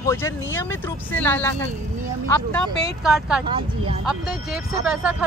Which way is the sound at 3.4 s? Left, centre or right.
Centre.